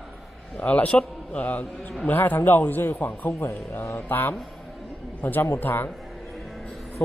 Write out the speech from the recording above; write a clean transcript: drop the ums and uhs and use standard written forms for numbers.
Lãi suất 12 tháng đầu thì rơi khoảng 0,8% một tháng.